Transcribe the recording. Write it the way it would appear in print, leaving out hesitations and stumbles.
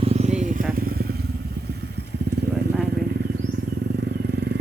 นี่ค่ะ สวยมากเลย